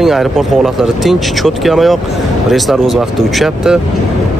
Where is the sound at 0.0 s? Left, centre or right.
Centre.